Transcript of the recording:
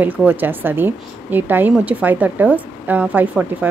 మెలకువ వచ్చేస్తుంది. ఈ టైం వచ్చి 5:30, 5:45.